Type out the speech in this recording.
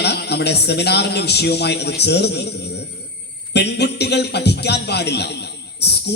നമ്മുടെ സെമിനാറിന്റെ വിഷയവുമായി അത് ചേർന്ന് നിൽക്കുന്നത്. പെൺകുട്ടികൾ പഠിക്കാൻ പാടില്ല.